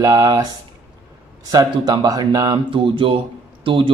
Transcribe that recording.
1 tambah 6, 7, 7.